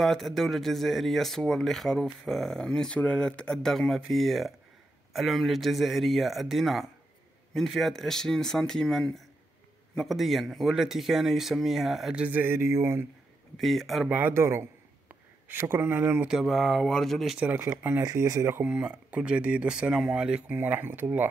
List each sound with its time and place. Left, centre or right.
0.0 s speech: centre
12.2 s a sound: right
13.6 s speech: centre
14.0 s speech: right
14.3 s a sound: right
15.4 s speech: right
16.3 s speech: centre
17.6 s speech: right
18.9 s speech: centre